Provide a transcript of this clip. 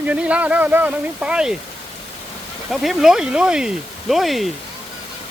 อยู่นี่แล้วเร็วเร็วน้องพิมพ์ไป น้องพิมพ์ลุยลุยลุย